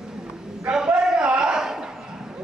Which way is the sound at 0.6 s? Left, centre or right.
Centre.